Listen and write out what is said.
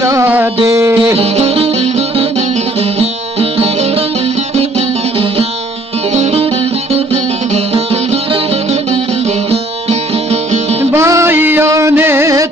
दे। भाइयों ने।